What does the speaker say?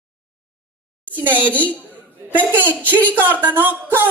Neri, perché ci ricordano.